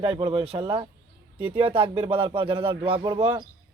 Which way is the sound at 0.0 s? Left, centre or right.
Right.